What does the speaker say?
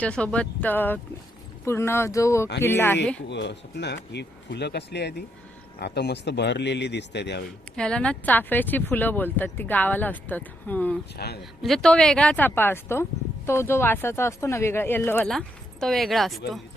त्याच्यासोबत पूर्ण जो किल्ला आहे. स्वप्ना, ही फुलं कसली आहे ती? आता मस्त बहरलेली दिसतात यावेळी. ह्याला ना चाफ्याची फुलं बोलतात, ती गावाला असतात. छान आहे. म्हणजे तो वेगळा चाफा असतो, तो जो वासाचा असतो ना वेगळा येल्लोवाला, तो वेगळा असतो.